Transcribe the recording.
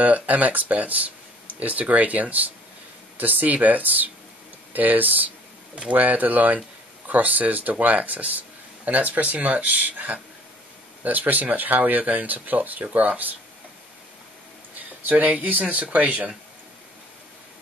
The mx bit is the gradient, the c bit is where the line crosses the y-axis, and that's pretty much how you're going to plot your graphs. So now, using this equation,